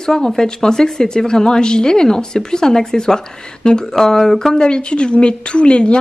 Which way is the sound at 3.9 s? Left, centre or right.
Centre.